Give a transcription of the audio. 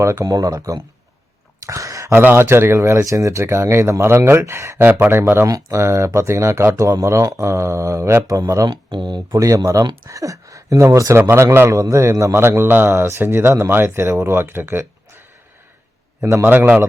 வழக்கம் போல் நடக்கும். அதான் ஆச்சாரிகள் வேலை செஞ்சிட்ருக்காங்க. இந்த மரங்கள் பனை மரம், பார்த்திங்கன்னா காட்டுவா மரம், வேப்ப மரம், புளிய மரம், இந்த ஒரு சில மரங்களால் வந்து இந்த மரங்கள்லாம் செஞ்சு தான் இந்த மாயத்தேரை உருவாக்கியிருக்கு. இந்த மரங்களால்.